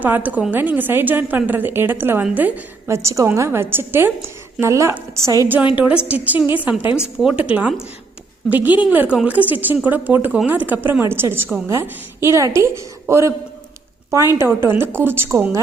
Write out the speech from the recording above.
பார்த்துக்கோங்க. நீங்கள் side joint பண்ணுறது இடத்துல வந்து வச்சுக்கோங்க. வச்சுட்டு நல்லா சைட் ஜாயிண்ட்டோட ஸ்டிச்சிங்கே சம்டைம்ஸ் போட்டுக்கலாம். பிகினிங்கில் இருக்கவங்களுக்கு ஸ்டிச்சிங் கூட போட்டுக்கோங்க. அதுக்கப்புறம் மடிச்சு அடிச்சுக்கோங்க. இல்லாட்டி ஒரு பாயிண்ட் அவுட் வந்து குறிச்சிக்கோங்க.